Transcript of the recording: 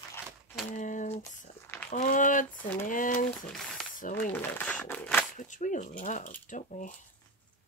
And some odds and ends of sewing motions, which we love, don't we?